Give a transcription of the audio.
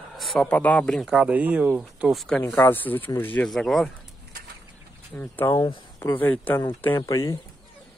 Só para dar uma brincada aí, eu tô ficando em casa esses últimos dias agora. Então, aproveitando um tempo aí.